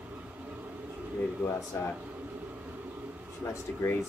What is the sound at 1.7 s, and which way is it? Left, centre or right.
Speech, left.